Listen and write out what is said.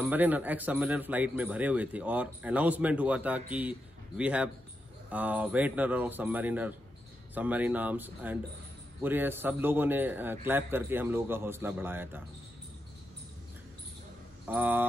Submariner, ex submariner flight में भरे हुए थे और अनाउंसमेंट हुआ था कि we have Weighter of submarine arms and पूरे सब लोगों ने क्लैप करके हम लोगों का हौसला बढ़ाया था।